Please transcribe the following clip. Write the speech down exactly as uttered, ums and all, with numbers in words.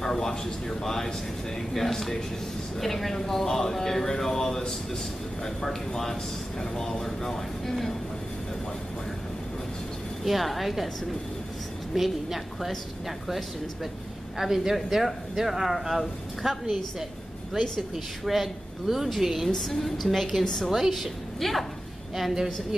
Car washes nearby, same thing, gas stations. uh, Getting rid of all of the all, getting rid of all this, this uh, parking lots, kind of all are going, you know, Mhm. one, at one point or another. Go ahead, Susan. Yeah, I got some, maybe not quest, not questions, but I mean, there there there are uh, companies that basically shred blue jeans Mhm. to make insulation. Yeah. And there's, you